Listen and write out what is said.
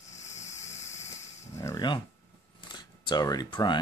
There we go. It's already primed.